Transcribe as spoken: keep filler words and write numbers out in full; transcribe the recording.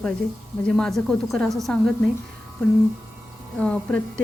पाहिजे. म्हणजे माझं कौतुक करा असं सांगत नाही, पण प्रत्येक.